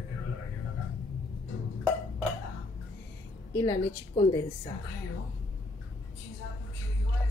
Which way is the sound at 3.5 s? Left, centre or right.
Centre.